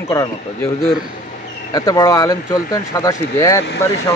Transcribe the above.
করার মতো যে হুজুর এত বড় আলেম চলতেন সাদা সিধে, একবারই।